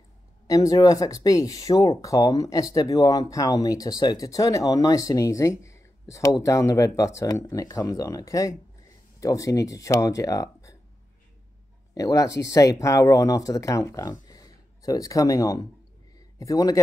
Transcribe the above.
M0FXB Surecom SWR and power meter. So to turn it on, nice and easy, just hold down the red button and it comes on, okay? You obviously need to charge it up. It will actually say power on after the countdown. So it's coming on. If you want to go